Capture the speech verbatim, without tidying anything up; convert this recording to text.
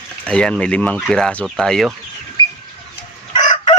Ayan, may limang piraso tayo.